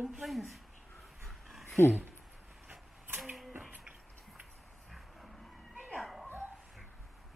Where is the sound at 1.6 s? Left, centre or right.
Left.